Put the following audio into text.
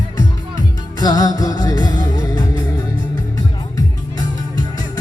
কাগজে।